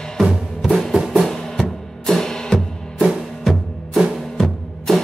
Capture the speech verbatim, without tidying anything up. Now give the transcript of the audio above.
(no speech)